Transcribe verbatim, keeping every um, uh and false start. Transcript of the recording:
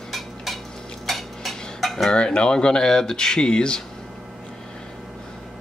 All right, now I'm gonna add the cheese.